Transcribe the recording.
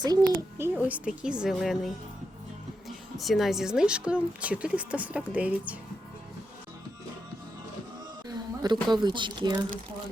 Синій і ось такий зелений. Ціна зі знижкою 449. Рукавички.